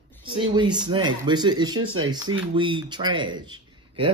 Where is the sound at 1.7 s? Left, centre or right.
Right.